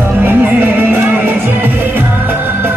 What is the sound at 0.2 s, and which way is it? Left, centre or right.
Music, right.